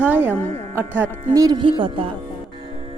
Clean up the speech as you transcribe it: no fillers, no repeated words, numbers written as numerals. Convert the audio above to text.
অর্থাৎ নির্ভীকতা।